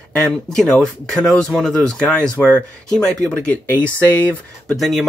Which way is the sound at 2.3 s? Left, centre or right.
Right.